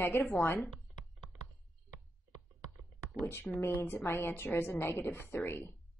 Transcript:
Negative 1, which means that my answer is a negative 3.